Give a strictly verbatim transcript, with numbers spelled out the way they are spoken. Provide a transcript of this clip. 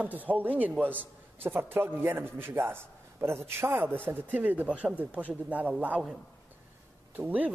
Tov's whole inyan was to vertragen jenem's mishugas. But as a child, the sensitivity of the Baal Shem Tov Pasha did not allow him to live.